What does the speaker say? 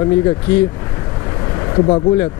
Amiga aqui, que o bagulho é